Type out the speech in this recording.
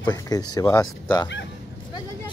Pues que se va hasta.